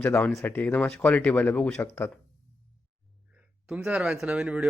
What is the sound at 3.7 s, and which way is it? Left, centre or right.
Speech, centre.